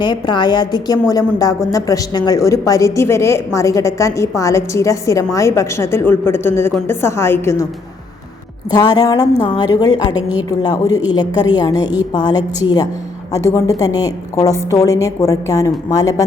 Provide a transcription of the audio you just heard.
പ്രായാധിക്യം മൂലമുണ്ടാകുന്ന പ്രശ്നങ്ങൾ ഒരു പരിധിവരെ മറികടക്കാൻ ഈ പാലക് ചീര സ്ഥിരമായി ഭക്ഷണത്തിൽ ഉൾപ്പെടുത്തുന്നത് കൊണ്ട് സഹായിക്കുന്നു. ധാരാളം നാരുകൾ അടങ്ങിയിട്ടുള്ള ഒരു ഇലക്കറിയാണ് ഈ പാലക് ചീര. അതുകൊണ്ട് തന്നെ കൊളസ്ട്രോളിനെ കുറയ്ക്കാനും മലബന്ധ.